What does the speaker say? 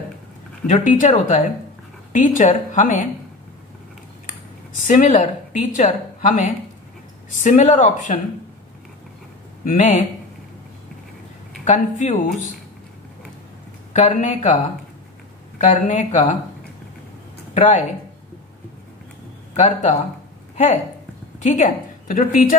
जो टीचर होता है, टीचर हमें सिमिलर ऑप्शन में कंफ्यूज करने का ट्राई करता है, ठीक है। तो जो टीचर